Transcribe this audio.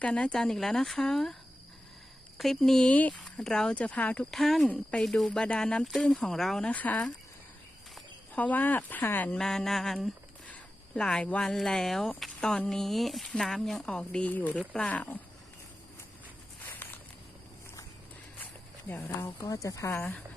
กันอาจารย์อีกแล้วนะคะ คลิปนี้เราจะพาทุกท่านไปดูบาดาลน้ำตื้นของเรานะคะ เพราะว่าผ่านมานาน หลายวันแล้ว ตอนนี้น้ำยังออกดีอยู่หรือเปล่า เดี๋ยวเราก็จะพา